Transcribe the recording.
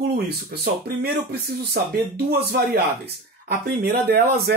Isso, pessoal? Primeiro eu preciso saber duas variáveis. A primeira delas é